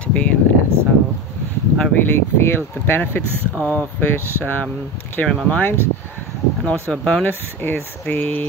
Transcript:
To be in there. So I really feel the benefits of it clearing my mind, and also a bonus is the